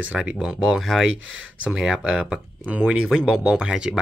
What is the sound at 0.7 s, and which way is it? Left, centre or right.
Speech, centre.